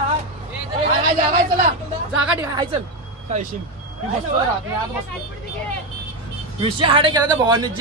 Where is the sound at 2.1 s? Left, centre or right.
Centre.